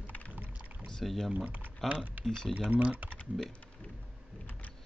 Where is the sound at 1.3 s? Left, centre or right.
Right.